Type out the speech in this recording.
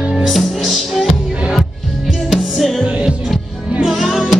Gets in my.